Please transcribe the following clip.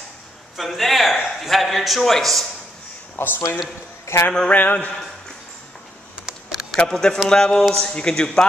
From there, you have your choice. I'll swing the camera around. A couple different levels. You can do